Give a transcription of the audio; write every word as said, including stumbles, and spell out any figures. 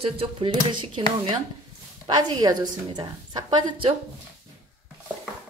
저쪽 분리를 시켜 놓으면 빠지기가 좋습니다. 싹 빠졌죠?